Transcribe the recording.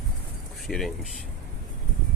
Kuş yere inmiş.